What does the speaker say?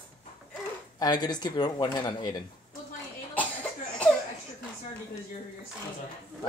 And I could just keep your one hand on Aiden. Look, honey, Aiden looks extra, extra, extra concerned because you're saying that.